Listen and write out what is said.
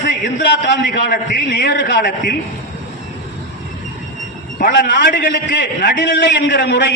இந்திரா காந்தி காலத்தில், நேரு காலத்தில் பல நாடுகளுக்கு நடுநிலை என்கிற முறையில்.